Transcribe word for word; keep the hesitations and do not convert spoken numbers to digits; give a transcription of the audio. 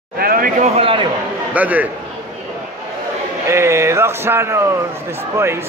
Pero a mí que vou falar eu. Dalle. Eh, dos anos despois.